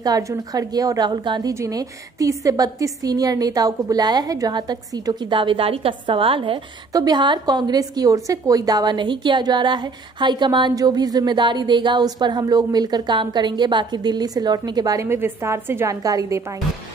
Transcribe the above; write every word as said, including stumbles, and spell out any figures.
मल्लिकार्जुन खड़गे और राहुल गांधी जी ने तीस से बत्तीस सीनियर नेताओं को बुलाया है। जहां तक सीटों की दावेदारी का सवाल है तो बिहार कांग्रेस की ओर से कोई दावा नहीं किया जा रहा है। हाईकमान जो भी जिम्मेदारी देगा उस पर हम लोग मिलकर काम करेंगे। बाकी दिल्ली से लौटने के बारे में विस्तार से जानकारी दे पाएंगे।